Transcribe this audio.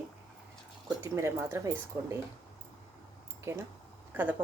కొత్తిమీర మాత్రం వేసుకోండి, ఓకేనా? కదప.